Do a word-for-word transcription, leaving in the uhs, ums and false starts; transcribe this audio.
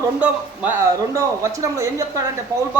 రెండో మ- రెండో వచనంలో ఏం చెప్తాడంటే పౌలు.